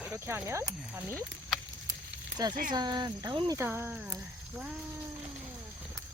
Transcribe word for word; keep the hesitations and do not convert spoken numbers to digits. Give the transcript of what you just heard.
이렇게 하면 밤이 짜자잔 나옵니다. 와.